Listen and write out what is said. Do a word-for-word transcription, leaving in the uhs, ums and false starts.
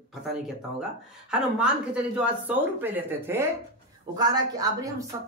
पता नहीं कितना होगा, है ना। मान के चलिए जो आज सौ रुपए लेते थे वो कह रहा कि अब हम।